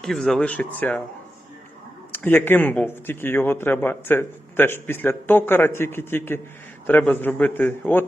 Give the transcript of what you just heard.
Шків залишиться яким був, тільки його треба, це теж після токара тільки-тільки треба зробити. От.